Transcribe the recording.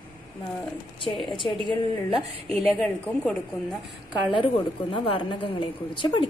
ചെടികളിലുള്ള ഇലകൾക്കും കൊടുക്കുന്ന കളർ കൊടുക്കുന്ന വർണ്ണകങ്ങളെ കുറിച്ച് പഠിക്കാം.